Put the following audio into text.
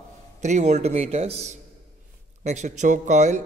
3 voltmeters, next choke coil.